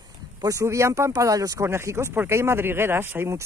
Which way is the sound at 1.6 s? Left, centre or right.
Right.